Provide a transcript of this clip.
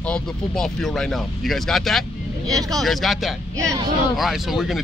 Of the football field right now. You guys got that? Yes, coach. You guys got that? Yes. All right, so we're going to